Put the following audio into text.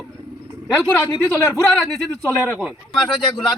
এলকু রাজনীতি চলে, পুরা রাজনীতি চলে এখন। মাসে যে গুলা।